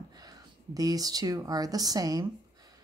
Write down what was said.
These two are the same.